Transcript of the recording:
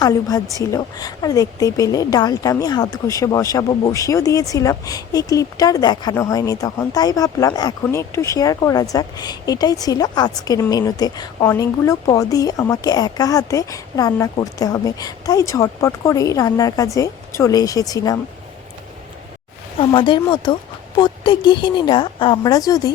আলু ভাজছিল। আর দেখতেই পেলে ডালটা আমি হাত ঘষে বসাবো, বসিয়েও দিয়েছিলাম। এই ক্লিপটা আর দেখানো হয়নি তখন, তাই ভাবলাম এখনই একটু শেয়ার করা যাক। এটাই ছিল আজকের মেনুতে। অনেকগুলো পদই আমাকে একা হাতে রান্না করতে হবে, তাই ঝটপট করেই রান্নার কাজে চলে এসেছিলাম। আমাদের মতো প্রত্যেক গৃহিণীরা আমরা যদি